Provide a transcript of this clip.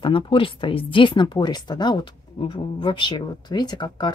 Напористо, и здесь напористо, да, вот вообще, вот видите, как карта.